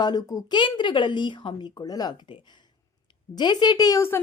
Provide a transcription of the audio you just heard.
ತಾಲೂಕು ಕೇಂದ್ರಗಳಲ್ಲಿ ಹಮ್ಮಿಕೊಳ್ಳಲಾಗಿದೆ. ಜೆಸಿಟಿಯು.